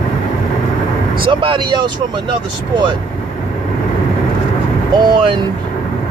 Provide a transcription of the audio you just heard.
Somebody else from another sport on